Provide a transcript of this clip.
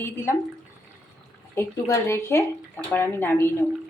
দিয়ে দিলাম। একটুকাল রেখে তারপর আমি নামিয়ে নেব।